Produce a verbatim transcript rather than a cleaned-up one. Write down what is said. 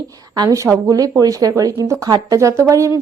আমি সবগুলোই পরিষ্কার করি, কিন্তু খাটটা যতবারই আমি।